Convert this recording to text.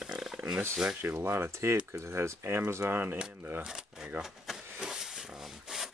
And this is actually a lot of tape because it has Amazon and there you go.